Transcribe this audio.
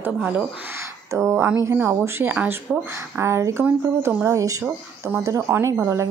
ভালো। তো আমি এখানে অবশ্যই আসবো আর রিকমেন্ড করবো তোমরাও এসো, তোমাদেরও অনেক ভালো লাগবে।